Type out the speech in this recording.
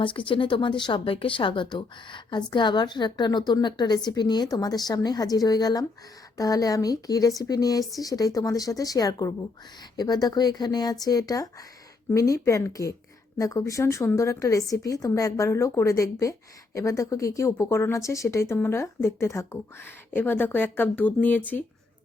মাছ কিচেনে তোমাদের সবাইকে স্বাগত। আজকে আবার একটা নতুন একটা রেসিপি নিয়ে তোমাদের সামনে হাজির হয়ে গেলাম। তাহলে আমি কি রেসিপি নিয়ে এসেছি সেটাই তোমাদের সাথে শেয়ার করব। এবার দেখো এখানে আছে এটা মিনি প্যানকেক। দেখো ভীষণ সুন্দর একটা রেসিপি, তোমরা একবার হলেও করে দেখবে। এবার দেখো কী কী উপকরণ আছে সেটাই তোমরা দেখতে থাকো। এবার দেখো 1 কাপ দুধ নিয়েছি।